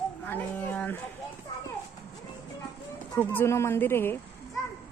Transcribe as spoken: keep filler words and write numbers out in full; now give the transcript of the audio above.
आणि अं, खूप जुनं मंदिर आहे हे.